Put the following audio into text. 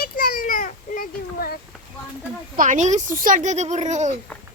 नदीवर. पाणी सुसाट जाते पूर्ण.